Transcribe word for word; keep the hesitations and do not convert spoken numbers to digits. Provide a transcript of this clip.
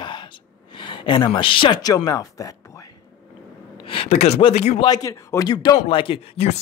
And I'ma shut your mouth, fat boy. Because whether you like it or you don't like it, you